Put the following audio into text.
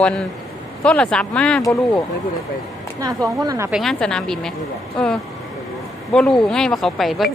โทรศัพท์มาบ่รู้ ไม่พูดไป น่าสองคนนั่นน่ะไปงานสนามบินไหม นี่บอก เออบ่รู้ไงว่าเขาไปบ่